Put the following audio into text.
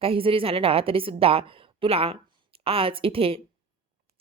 काही जरी झालं ना तरीसुद्धा तुला आज इथे.